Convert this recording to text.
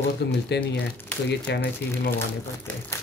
तो मिलते नहीं हैं, तो ये चाइना से ही मंगवाने पड़ते हैं।